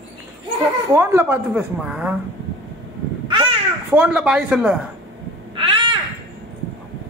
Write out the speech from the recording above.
ஃபோனில் பார்த்து பேசுமா. ஃபோனில் பாய் சொல்லு.